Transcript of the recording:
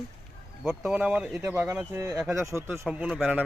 বর্তমানে আমার এটা বাগান আছে 1070 সম্পূর্ণ ব্যানানা।